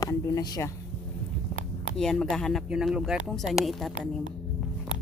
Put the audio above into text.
Ando na siya. Yan, maghahanap yun ng lugar kung saan niya itatanim.